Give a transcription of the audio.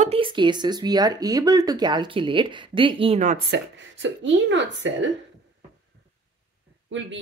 Both these cases, we are able to calculate the E naught cell. So E naught cell will be